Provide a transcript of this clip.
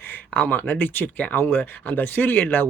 ஆமாம், நடிச்சிருக்கேன். அவங்க அந்த சீரியலில்.